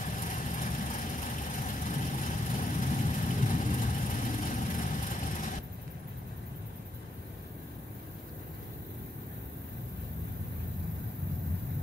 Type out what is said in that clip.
(no speech)